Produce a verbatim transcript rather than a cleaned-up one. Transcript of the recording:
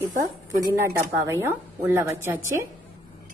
இப்போ புதினா டப்பாவையும் உள்ளே வச்சாச்சு.